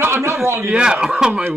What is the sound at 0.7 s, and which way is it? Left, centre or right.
Speech, centre.